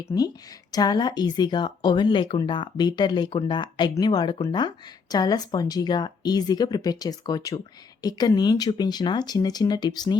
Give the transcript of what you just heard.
కేక్ని చాలా ఈజీగా ఓవెన్ లేకుండా, బీటర్ లేకుండా, ఎగ్ని వాడకుండా చాలా స్పాంజీగా ఈజీగా ప్రిపేర్ చేసుకోవచ్చు. ఇక్కడ నేను చూపించిన చిన్న చిన్న టిప్స్ని.